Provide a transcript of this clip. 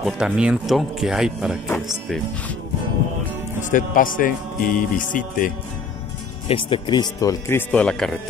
Acotamiento que hay para que usted pase y visite este Cristo, el Cristo de la carretera.